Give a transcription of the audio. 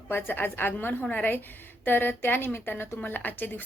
बाप्पाचं आज आगमन होणार आहे. तर त्या निमित्तानं तुम्हाला आजच्या दिवस.